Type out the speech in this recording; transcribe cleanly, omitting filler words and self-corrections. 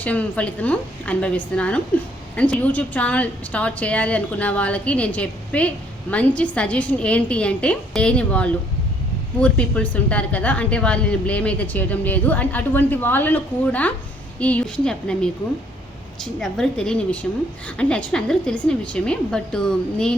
ఫలితము అనుభవిస్తున్నాను. And YouTube channel start చేయాలి అనుకున్న వాళ్ళకి నేను చెప్పే మంచి సజెషన్ ఏంటి అంటే, లేని వాళ్ళు పూర్ పీపుల్స్ ఉంటారు కదా, అంటే వాళ్ళని బ్లేమ్ అయితే చేయడం లేదు. అండ్ అటువంటి వాళ్ళను కూడా ఈ విషయం చెప్పిన మీకు ఎవరికి తెలియని విషయం, అంటే యాక్చువల్లీ అందరికీ తెలిసిన విషయమే, బట్ నేను.